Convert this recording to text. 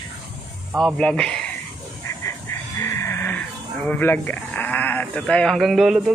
Oh, vlog. Vlog. Ito tayo hanggang dulo to.